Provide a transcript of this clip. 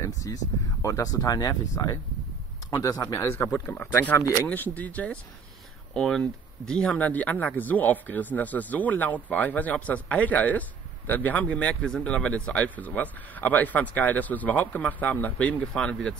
MCs und das total nervig sei. Und das hat mir alles kaputt gemacht. Dann kamen die englischen DJs und die haben dann die Anlage so aufgerissen, dass es so laut war. Ich weiß nicht, ob es das Alter ist. Wir haben gemerkt, wir sind mittlerweile zu alt für sowas. Aber ich fand's geil, dass wir es überhaupt gemacht haben, nach Bremen gefahren und wieder.